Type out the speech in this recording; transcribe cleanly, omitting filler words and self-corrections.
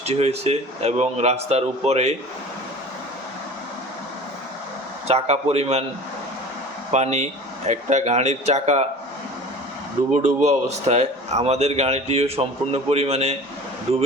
হয়েছে এবং রাস্তার উপরে চাকা পরিমাণ পানি, একটা গাড়ির চাকা ডুবো ডুবো অবস্থায়। আমাদের গাড়িটিও সম্পূর্ণ পরিমাণে ডুবে।